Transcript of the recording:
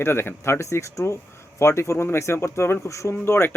এটা দেখেন 36 to 44 পর্যন্ত ম্যাক্সিমাম পড়তে পারবেন। খুব সুন্দর একটা।